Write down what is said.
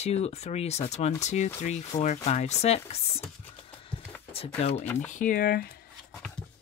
2, 3, so that's 1, 2, 3, 4, 5, 6 to go in here.